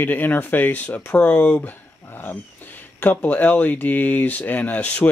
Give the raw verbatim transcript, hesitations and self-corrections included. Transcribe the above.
To interface a probe, a um, couple of L E Ds, and a switch.